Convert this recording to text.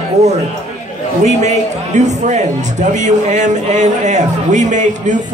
Org. We make new friends, WMNF. We make new